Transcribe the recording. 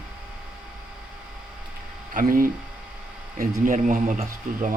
আমি ইঞ্জিনিয়ার মোহাম্মদ আসাদুজ্জামান।